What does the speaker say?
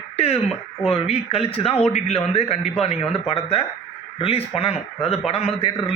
8 week கழித்து தான் ஓடிடியில் வந்து கண்டிப்பாக நீங்கள் வந்து படத்தை ரிலீஸ் பண்ணணும். அதாவது படம் வந்து தேட்டர்.